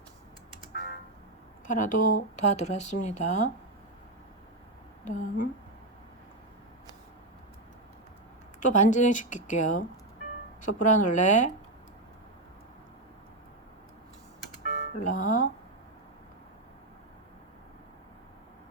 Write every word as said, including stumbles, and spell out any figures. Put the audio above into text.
파라도 다 들어왔습니다. 다음 또 반진행 시킬게요. 소프라놀레 라.